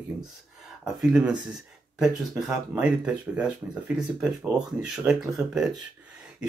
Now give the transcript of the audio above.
אפילו ווען ס'איז פעטש וואס מיר כאפן, מילא פעטש בגשמיות, אפילו ס'איז פעטש ברוחניות, שרעקליכע פעטש, איז.